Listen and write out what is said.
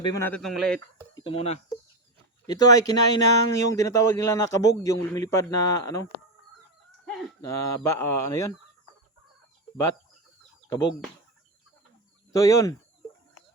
Sabi mo natin itong maliit. Ito muna. Ito ay kinain ng yung tinatawag nila na kabog, yung lumilipad na ano na ba, ano 'yon? Bat, kabog. Ito 'yon.